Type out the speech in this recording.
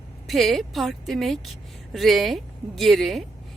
P park demek, R geri.